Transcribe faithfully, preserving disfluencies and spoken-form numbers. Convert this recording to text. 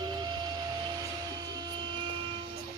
(no speech)